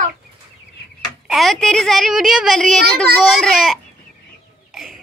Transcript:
अरे तेरी सारी वीडियो बन रही है जो तू बोल रहे है।